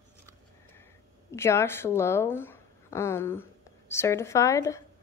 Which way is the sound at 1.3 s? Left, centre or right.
Centre.